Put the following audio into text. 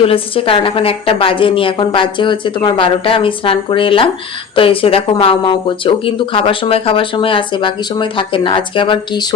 চলে এসেছে, কারণ এখন একটা বাজে নি, এখন বাজে হচ্ছে তোমার 12টা। আমি স্নান করে এলাম, তো এসে দেখো মাও মাও করছে। ও কিন্তু খাবার সময় আসে, বাকি সময় থাকে না। আজকে আবার কি।